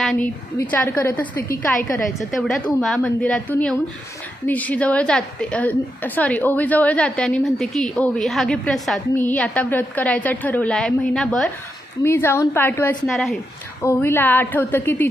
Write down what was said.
आणि विचार करत असते की काय करायचं. तेवढ्यात उमा मंदिरातून येऊन निशीजवळ जाते, सॉरी, ओवीजवळ जाते आणि म्हणते की ओवी, हा घे प्रसाद, मी आता व्रत करायचं ठरवलं आहे, महिनाभर मी जाऊन पाठ वाचणार आहे. ओवीला आठवतं की ती.